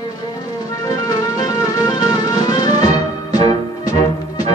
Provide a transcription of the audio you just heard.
(no speech)